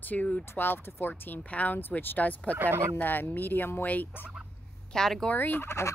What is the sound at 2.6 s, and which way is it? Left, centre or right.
Speech, right.